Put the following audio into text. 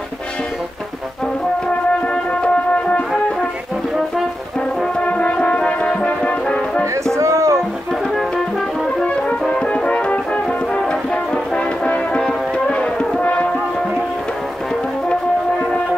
Eso.